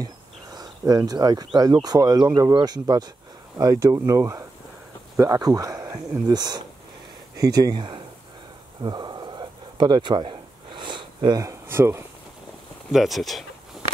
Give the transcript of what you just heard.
And I look for a longer version, but I don't know the Akku in this heating, but I try. So that's it.